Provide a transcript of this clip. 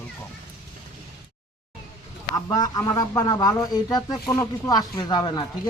আব্বা আমার আব্বা না ভালো, এইটাতে কোনো কিছু আসবে যাবে না, ঠিক।